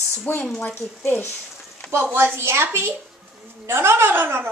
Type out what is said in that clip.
Swim like a fish. But was he happy? No, no, no, no, no, no.